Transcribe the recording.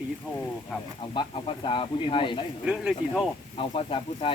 สีโทครับ เอาภาษาพุทธไทย หรือสีโท เอาภาษาพุทธไทย